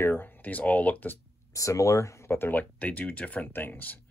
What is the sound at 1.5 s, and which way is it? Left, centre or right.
Speech, left.